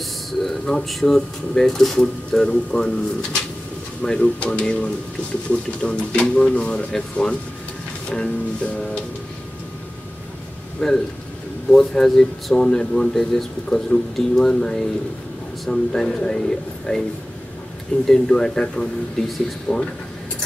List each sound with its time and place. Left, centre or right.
0.0 s speech: centre
10.8 s speech: centre
18.0 s speech: centre